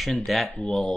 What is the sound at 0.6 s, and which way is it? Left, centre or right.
Speech, centre.